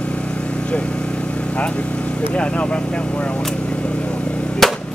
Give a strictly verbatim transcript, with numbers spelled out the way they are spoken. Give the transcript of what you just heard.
Jay. Huh? Yeah, no, but I'm counting where I want to go.